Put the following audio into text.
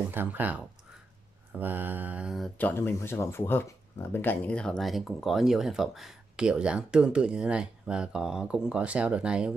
Tham khảo và chọn cho mình một sản phẩm phù hợp. Và bên cạnh những cái sản phẩm này thì cũng có nhiều sản phẩm kiểu dáng tương tự như thế này và cũng có sale đợt này.